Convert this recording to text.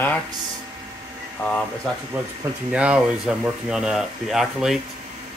Max. It's actually what it's printing now is I'm working on the Accolate.